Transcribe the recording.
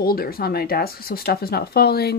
Holders on my desk so stuff is not falling.